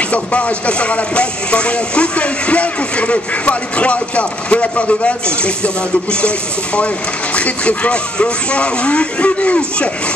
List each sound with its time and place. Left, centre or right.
0.1 s speech: left